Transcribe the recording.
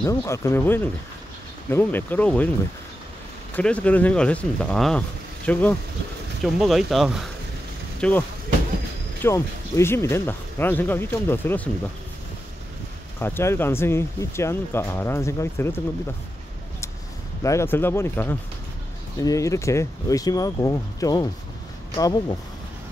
너무 깔끔해 보이는 거예요. 너무 매끄러워 보이는 거예요. 그래서 그런 생각을 했습니다. 아, 저거 좀 뭐가 있다. 저거 좀 의심이 된다 라는 생각이 좀 더 들었습니다. 가짜일 가능성이 있지 않을까라는 생각이 들었던 겁니다. 나이가 들다 보니까 이제 이렇게 의심하고 좀 까보고.